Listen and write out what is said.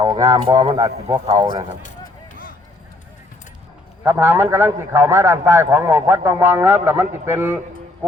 งามบอมันอาจสิบ่เขานะครับ ครับหางมันกำลังสิเข้ามาด้านซ้ายของหมองควัดตองมองครับ แล้วมันสิเป็น